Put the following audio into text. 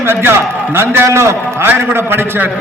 మధ్య నంద్యాలలో ఆయన కూడా